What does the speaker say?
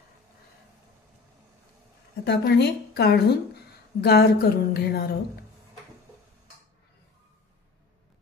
आता आपण हे काढून गार करून घेणार आहोत.